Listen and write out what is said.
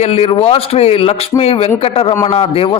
ಯಲ್ಲಿರುವ ಶ್ರೀ ಲಕ್ಷ್ಮೀ ವೆಂಕಟರಮಣ.